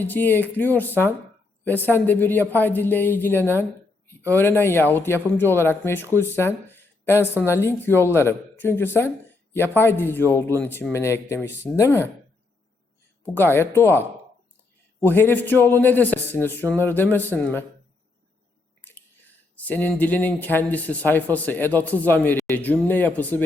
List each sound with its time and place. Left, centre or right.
0.0 s speech: centre
13.2 s speech: centre
15.0 s speech: centre
19.5 s speech: centre